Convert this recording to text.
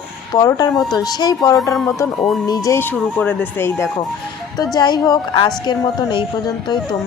পরোটার মতন, সেই পরোটার মতন ও নিজেই শুরু করে দিছে, এই দেখো। তো যাই হোক, আজকের মতন এই পর্যন্তই। তোমরা।